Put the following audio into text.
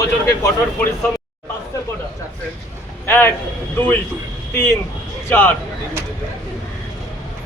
বছরকে কঠোর পরিশ্রম। 5 কটা? 1, 2, 3, 4।